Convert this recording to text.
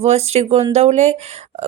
व श्री गोंदवले.